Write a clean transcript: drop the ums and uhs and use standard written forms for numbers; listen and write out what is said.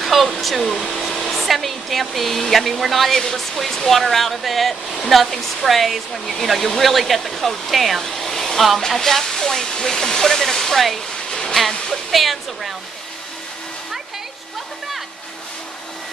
Coat to semi-dampy. I mean, we're not able to squeeze water out of it. Nothing sprays when you really get the coat damp. At that point, we can put them in a crate and put fans around him. Hi, Paige. Welcome back.